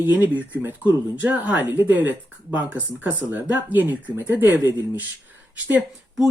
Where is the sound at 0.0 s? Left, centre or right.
Right.